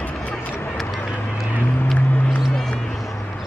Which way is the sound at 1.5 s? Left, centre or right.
Left.